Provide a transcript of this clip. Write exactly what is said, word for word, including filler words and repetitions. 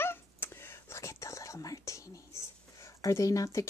Look at the little martinis. Are they not the